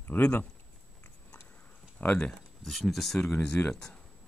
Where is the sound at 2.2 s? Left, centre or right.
Centre.